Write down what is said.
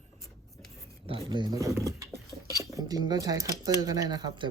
ตัดเลยแล้วกัน จริงๆก็ใช้คัตเตอร์ก็ได้นะครับแต่